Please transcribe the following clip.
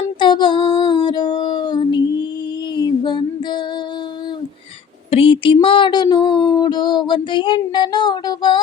ಬಾರೋ ನೀ ಬಂದು ಪ್ರೀತಿ ಮಾಡು ನೋಡು, ಒಂದು ಹೆಣ್ಣ ನೋಡು.